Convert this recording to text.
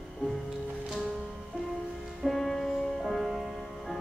(no speech)